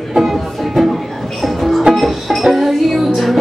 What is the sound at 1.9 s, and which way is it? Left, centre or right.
Music, right.